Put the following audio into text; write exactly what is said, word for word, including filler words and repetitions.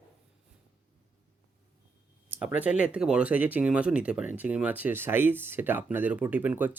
আপনারা চাইলে এর থেকে বড় সাইজের চিংড়ি মাছও নিতে পারেন। চিংড়ি মাছের সাইজ সেটা আপনাদের উপর ডিপেন্ড করছে।